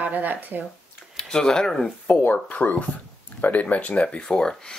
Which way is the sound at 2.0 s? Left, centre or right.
Left.